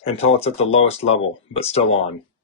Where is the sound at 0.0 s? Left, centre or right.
Centre.